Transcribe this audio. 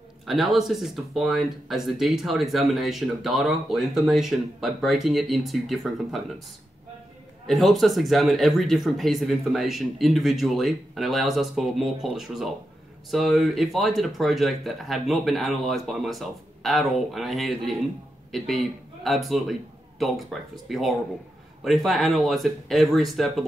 Analysis is defined as the detailed examination of data or information by breaking it into different components. It helps us examine every different piece of information individually and allows us for a more polished result. So if I did a project that had not been analyzed by myself at all and I handed it in, it'd be absolutely dog's breakfast, be horrible. But if I analyze it every step of the